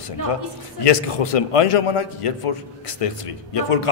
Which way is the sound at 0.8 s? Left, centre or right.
Left.